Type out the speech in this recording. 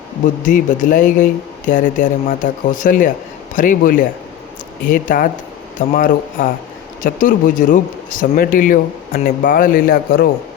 બુદ્ધિ બદલાઈ ગઈ. ત્યારે ત્યારે માતા કૌશલ્યા ફરી બોલ્યા, હે તાત, તમારું આ ચતુર્ભુજ રૂપ સમેટી લ્યો અને બાળલીલા કરો.